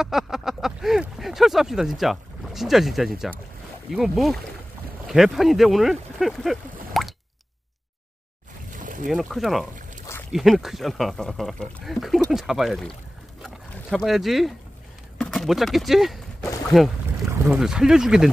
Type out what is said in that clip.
철수합시다, 진짜. 진짜, 진짜, 진짜. 이거 뭐 개판인데 오늘? 얘는 크잖아. 얘는 크잖아. 큰 건 잡아야지. 잡아야지. 못 잡겠지? 그냥 여러분들 살려주게 된.